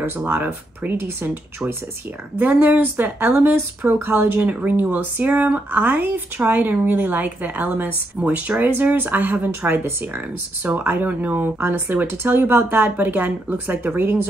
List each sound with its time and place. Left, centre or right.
0.3 s speech: right
8.2 s speech: centre
8.6 s speech: right